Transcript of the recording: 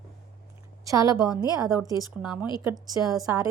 చాలా బాగుంది, అదొకటి తీసుకున్నాము. ఇక్కడ శారీ.